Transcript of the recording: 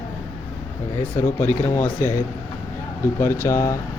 बघा, हे सर्व परिक्रमावासी आहेत. दुपारच्या.